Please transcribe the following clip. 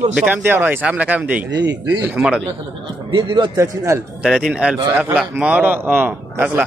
بكام دي يا ريس؟ عامله كام دي؟ دي الحماره دي؟ دي دلوقتي 30000. 30000 أغلى حماره. أغلى.